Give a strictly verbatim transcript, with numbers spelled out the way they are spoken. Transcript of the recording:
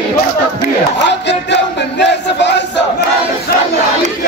تطبيع حق الدم الناس في عزة ما نتخلى عليك.